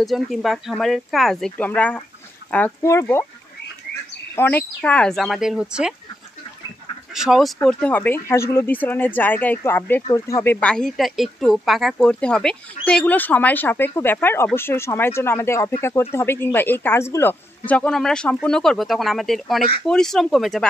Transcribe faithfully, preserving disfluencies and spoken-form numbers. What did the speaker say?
প্রয়োজন কিংবা খামারের কাজ একটু আমরা করব। অনেক কাজ আমাদের হচ্ছে সহজ করতে হবে, হাঁসগুলো বিচরণের জায়গা একটু আপডেট করতে হবে, বাহিরটা একটু পাকা করতে হবে। তো এগুলো সময় সাপেক্ষ ব্যাপার, অবশ্যই সময়ের জন্য আমাদের অপেক্ষা করতে হবে, কিংবা এই কাজগুলো যখন আমরা সম্পূর্ণ করব তখন আমাদের অনেক পরিশ্রম কমে যাবে।